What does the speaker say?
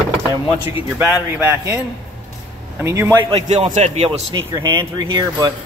And once you get your battery back in, I mean, you might, like Dylan said, be able to sneak your hand through here, but